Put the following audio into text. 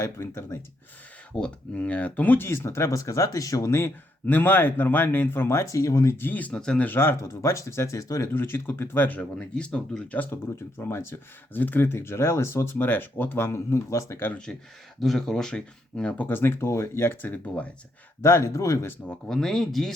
В інтернеті. От. Тому дійсно треба сказати, що вони не мають нормальної інформації, і вони дійсно, це не жарт. От ви бачите, вся ця історія дуже чітко підтверджує. Вони дійсно дуже часто беруть інформацію з відкритих джерел, із соцмереж. От вам, ну, власне кажучи, дуже хороший показник того, як це відбувається. Далі, другий висновок. Вони дійсно.